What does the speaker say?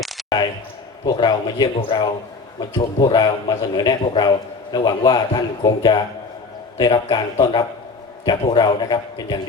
ใจพวกเรามาเยี่ยมพวกเรามาชมพวกเรามาเสนอแนะพวกเราและหวังว่าท่านคงจะ ได้รับการต้อนรับจากพวกเรานะครับเป็นอย่าง